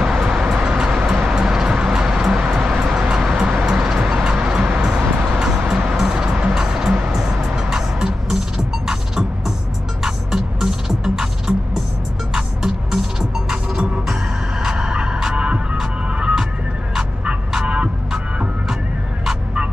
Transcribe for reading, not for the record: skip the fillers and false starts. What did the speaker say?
(no speech)